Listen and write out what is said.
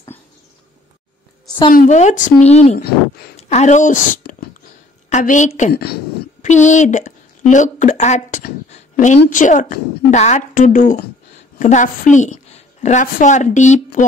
Some words meaning: aroused, awaken, peered, looked at, ventured, dared to do, roughly, rough or deep.